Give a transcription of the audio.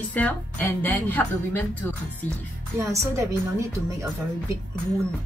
Cell and then help the women to conceive. Yeah, so that we no need to make a very big wound.